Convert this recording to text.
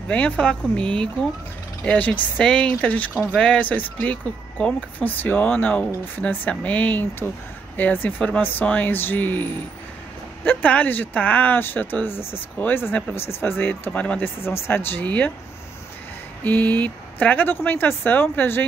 Venha falar comigo, a gente senta, a gente conversa, eu explico como que funciona o financiamento, as informações de detalhes de taxa, todas essas coisas, né, para vocês fazerem, tomarem uma decisão sadia. E traga a documentação para a gente.